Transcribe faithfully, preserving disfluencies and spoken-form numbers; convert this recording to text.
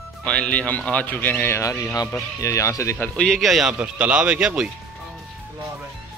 Finally हम आ चुके हैं यार यहाँ पर। ये यहाँ से दिखा, ओ ये क्या यहाँ पर तालाब है क्या कोई? तालाब है।